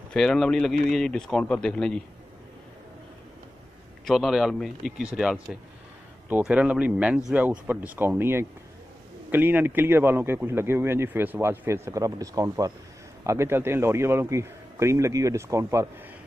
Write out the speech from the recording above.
Fair and lovely लगी हुई है जी डिस्काउंट पर, देख लें जी, 14 रियाल में 21 रियाल से। तो fair and lovely mains जो है उस पर डिस्काउंट नहीं है। Clean and clear वालों के कुछ लगे हुए हैं जी, face wash, face scrub discount पर। आगे चलते हैं, लॉरियल वालों की क्रीम लगी हुई है डिस्काउंट पर।